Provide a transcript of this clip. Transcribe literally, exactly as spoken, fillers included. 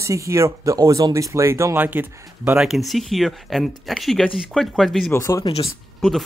See here the always on display, don't like it, but I can see here, and actually guys, it's quite quite visible. So let me just put the